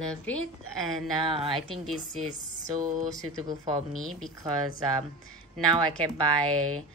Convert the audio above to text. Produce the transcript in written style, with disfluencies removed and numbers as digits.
Love it, and I think this is so suitable for me because now I can buy